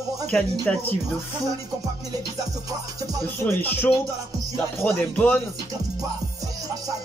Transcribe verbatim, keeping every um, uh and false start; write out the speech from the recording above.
Qualitatif de fou. Le son il est chaud, la prod est bonne.